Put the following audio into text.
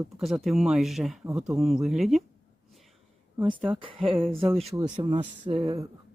Показати в майже готовому вигляді. Ось так. Залишилося в нас.